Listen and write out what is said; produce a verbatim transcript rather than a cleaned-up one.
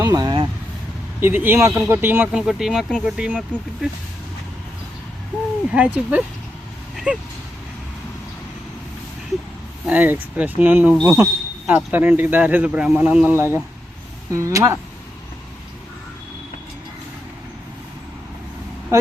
అమ్మా ఇది ఈ మొక్కను కొట్టు, ఈ మొక్కను కొట్టు, ఈ మొక్కను కొట్టు, ఈ మొక్కను కొట్టు. హాయ్ చెప్పు. ఎక్స్ప్రెషన్ నువ్వు అత్తారింటికి దారేది బ్రహ్మానందం లాగా.